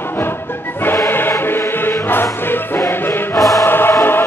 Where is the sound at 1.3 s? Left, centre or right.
Left.